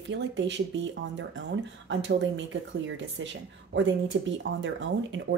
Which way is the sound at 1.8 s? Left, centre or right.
Right.